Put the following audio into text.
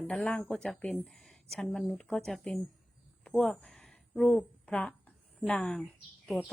ด้านล่างก็จะเป็นชั้นมนุษย์ก็จะเป็น พวก รูปพระนางตัว